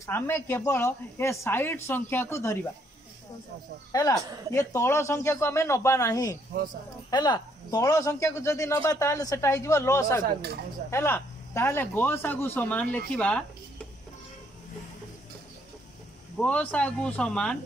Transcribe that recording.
ଆମେ କେବଳ ଏ ସାଇଡ୍ ସଂଖ୍ୟାକୁ ଧରିବା, ହେଲା? ଏ ତଳ ସଂଖ୍ୟାକୁ ଆମେ ନବା ନାହିଁ, ହେଲା? ତଳ ସଂଖ୍ୟାକୁ ଯଦି ନବା, ତାହେଲେ ସେଟା ହେଇଯିବ ଲସାଗୁ, ହେଲା? ତାହେଲେ ଗସାଗୁ ସମାନ ଲେଖିବା, ଗସାଗୁ ସମାନ।